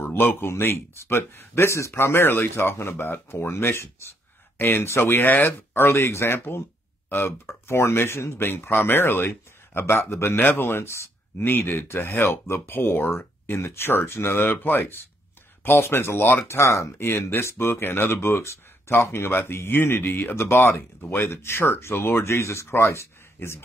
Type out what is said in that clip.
Local needs. But this is primarily talking about foreign missions. And so we have early example of foreign missions being primarily about the benevolence needed to help the poor in the church in another place. Paul spends a lot of time in this book and other books talking about the unity of the body, the way the church, the Lord Jesus Christ, is